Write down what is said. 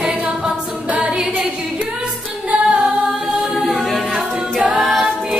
Hang up on somebody that you used to know. You didn't have to cut me.